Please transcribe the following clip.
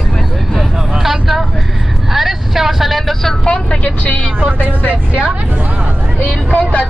Pronto? Adesso stiamo salendo sul ponte che ci porta in Svezia. Il ponte ha